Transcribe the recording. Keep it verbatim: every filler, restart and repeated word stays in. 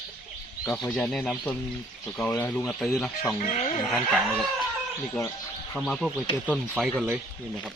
ก็ขอจะแนะนำต้นตัวเก่านะลุงอาตือเนาะช่องทางกลางนะครับ นี่ก็เข้ามาพบกับเจอต้นไฟก่อนเลยนี่นะครับ